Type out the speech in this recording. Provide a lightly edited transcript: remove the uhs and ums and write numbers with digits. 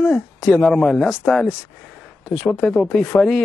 Те нормальные остались. То есть вот эта вот эйфория.